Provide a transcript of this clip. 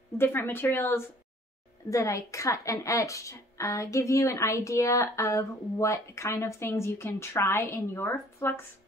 different materials that I cut and etched give you an idea of what kind of things you can try in your flux.